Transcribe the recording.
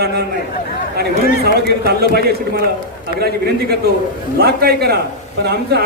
राहणार नाही. आणि म्हणून मी सावधगिरी चाललं पाहिजे अशी तुम्हाला आग्रहाची विनंती करतो. लाख काही करा, पण आमचं.